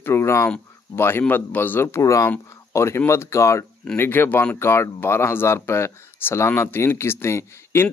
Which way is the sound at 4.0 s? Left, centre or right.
Left.